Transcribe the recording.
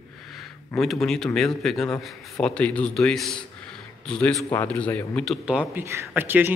Muito bonito mesmo, pegando a foto aí dos dois quadros aí, ó. Muito top. Aqui a gente